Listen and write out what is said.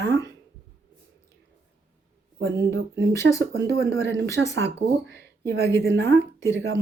1 ನಿಮಿಷ, 1-1.5 ನಿಮಿಷ ಸಾಕು. ಇವಾಗ ಇದನ್ನು ತಿರ್ಗಾ.